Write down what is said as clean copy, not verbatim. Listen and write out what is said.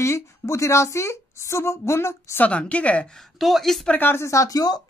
बुद्धि राशि शुभ गुण सदन, ठीक है। तो इस प्रकार से साथियों।